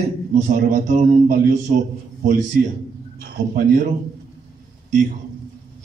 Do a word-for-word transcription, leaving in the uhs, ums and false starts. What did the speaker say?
Nos arrebataron un valioso policía, compañero, hijo.